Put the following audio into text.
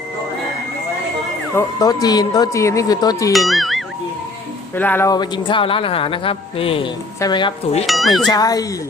โต๊ะจีนโต๊ะจีนนี่คือโต๊ะจีน เวลาเราไปกินข้าวร้านอาหารนะครับ นี่ใช่ไหมครับ ถุยไม่ใช่